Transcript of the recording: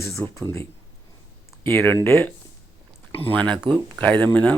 చూపుతుంది. ఈ రెండే మనకు కాగితం మీద.